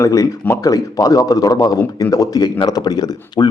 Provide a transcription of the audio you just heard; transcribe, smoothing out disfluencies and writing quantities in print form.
மக்களை பாதுகாப்பது தொடர்பாகவும் இந்த ஒத்திகை நடத்தப்படுகிறது.